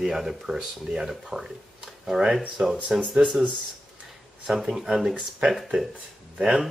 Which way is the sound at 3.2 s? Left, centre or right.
Right.